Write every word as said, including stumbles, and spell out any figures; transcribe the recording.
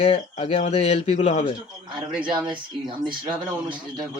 আগে আমাদের এলপি গুলো হবে। আর এক্সাম মিশ্র হবে না অনুষ্ঠিত।